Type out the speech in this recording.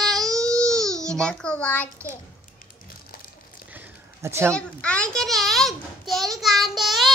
नहीं, देखो बात के। अच्छा। तेरे कांडे।